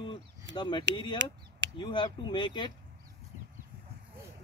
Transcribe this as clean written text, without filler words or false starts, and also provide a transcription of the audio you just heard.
The material, you have to make it.